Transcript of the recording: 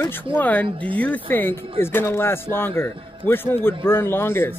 Which one do you think is going to last longer? Which one would burn longest?